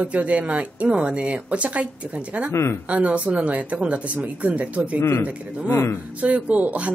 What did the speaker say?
東京で、まあ、今はね、お茶会っていう感じかな。そんなのやって、今度私も行くんだ、東京行くんだけれども、そういうこう、お話。